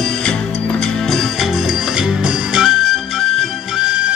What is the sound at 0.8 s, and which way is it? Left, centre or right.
Music, centre.